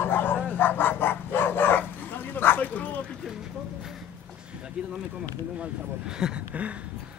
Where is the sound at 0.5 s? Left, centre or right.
Left.